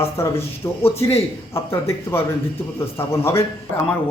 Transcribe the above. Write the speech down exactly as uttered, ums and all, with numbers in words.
পাঁচতলা বিশিষ্ট অচিরেই আপনারা দেখতে পারবেন ভিত্তিপত্র স্থাপন হবে। আমার।